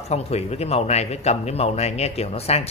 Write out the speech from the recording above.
Phong thủy với cái màu này, với cầm cái màu này nghe kiểu nó sang.